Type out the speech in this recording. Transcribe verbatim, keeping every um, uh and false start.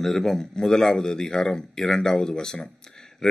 நிருபம் முதலாவது அதிகாரம் இரண்டாவது வசனம்.